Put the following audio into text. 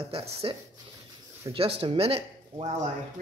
Let that sit for just a minute while I